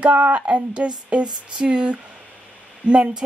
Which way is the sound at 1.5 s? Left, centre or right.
Right.